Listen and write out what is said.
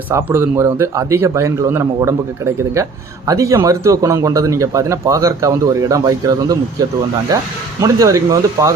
சாப்பிடுவதன் மூலம் வந்து அதிக பயன்கள் வந்து நம்ம உடம்புக்கு கிடைக்குதுங்க. அதிக மருத்துவ குணம் கொண்டது நீங்கள் பார்த்தீங்கன்னா பாகற்காய் வந்து ஒரு இடம் வகிக்கிறது வந்து முக்கியத்துவம் தாங்க. முடிஞ்ச வரைக்குமே வந்து.